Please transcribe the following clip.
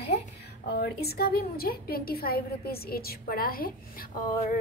है और इसका भी मुझे 25 रुपीज़ ईच पड़ा है। और।